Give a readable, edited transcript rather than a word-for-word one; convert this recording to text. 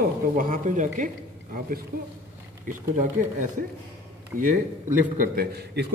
तो वहाँ पे जाके आप इसको जाके ऐसे ये लिफ्ट करते हैं इसको।